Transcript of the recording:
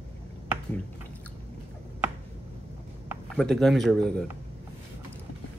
But the gummies are really good.